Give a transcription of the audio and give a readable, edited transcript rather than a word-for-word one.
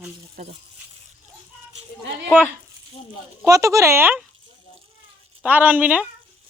কত করে? তার আনবি না?